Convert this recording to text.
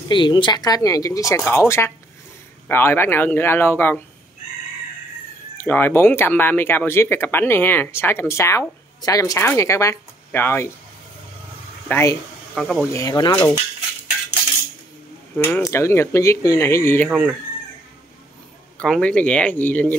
Cái gì cũng sắt hết nha, trên chiếc xe cổ sắt. Rồi bác nào ưng được alo con. Rồi 430k bao ship cho cặp bánh này ha, 660, 660 nha các bác. Rồi. Đây, con có bộ vè của nó luôn. Ừ, chữ Nhật nó viết như này cái gì đây không nè. Con không biết nó vẽ cái gì lên trên.